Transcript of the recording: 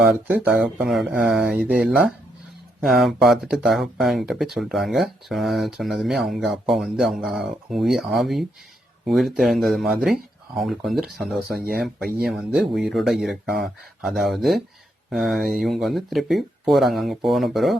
பார்த்து தகப்பனோட இதையெல்லாம் பார்த்துட்டு தகப்பன்கிட்ட போய் சொல்கிறாங்க. சொன்னதுமே அவங்க அப்பா வந்து அவங்க ஆவி உயிர்த்தெழுந்தது மாதிரி அவங்களுக்கு வந்துட்டு சந்தோஷம், என் பையன் வந்து உயிரோட இருக்கான். அதாவது இவங்க வந்து திருப்பி போகிறாங்க. அங்கே போன பிறகு.